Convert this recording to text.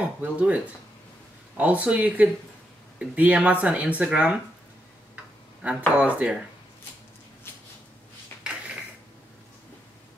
We'll do it. Also, you could DM us on Instagram and tell us there.